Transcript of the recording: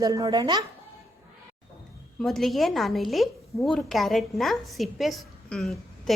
ನೋಡೋಣ. ಮೊದಲಿಗೆ ನಾನು ಇಲ್ಲಿ 3 ಕ್ಯಾರೆಟ್ನ ಸಿಪ್ಪೆ.